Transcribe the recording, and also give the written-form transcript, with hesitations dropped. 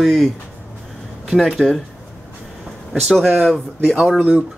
Connected. I still have the outer loop.